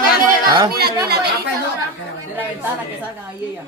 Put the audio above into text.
¿Ah? De la ventana que salgan ahí ella.